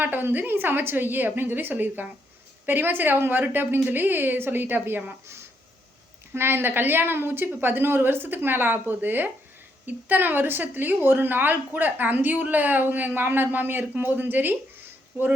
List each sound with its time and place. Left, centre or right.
0.0 s a woman's voice: right
6.3 s a woman's voice: right